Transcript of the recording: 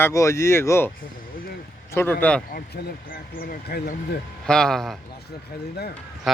গো ইয়ে গো ছোটটা। খাইলাম যে। হ্যাঁ হ্যাঁ হ্যাঁ। লাস্টে খাইলি না। হ্যাঁ।